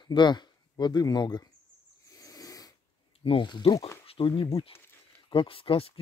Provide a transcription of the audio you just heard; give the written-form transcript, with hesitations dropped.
Да, воды много. Но вдруг что-нибудь, как в сказке.